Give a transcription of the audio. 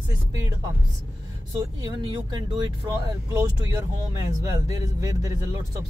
Speed humps. So even you can do it from close to your home as well. There is where there is a lots of